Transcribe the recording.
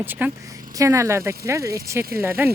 Çıkan kenarlardakiler çetillerden.